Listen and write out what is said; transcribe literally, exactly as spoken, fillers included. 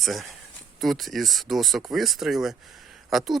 Це тут із досок вистроїли, а тут.